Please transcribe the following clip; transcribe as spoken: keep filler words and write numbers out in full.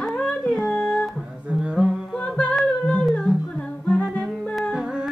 Adia.